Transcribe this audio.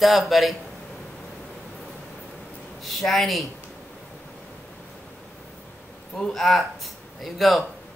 Stuff, buddy. Shiny. Full art. There you go.